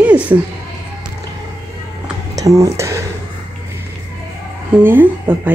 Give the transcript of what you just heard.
Isso? Tá muito. Né, papai?